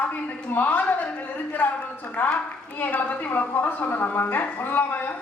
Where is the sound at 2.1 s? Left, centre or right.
Left.